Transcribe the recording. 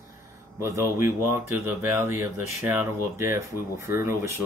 But though we walk through the valley of the shadow of death, we will fear no evil. So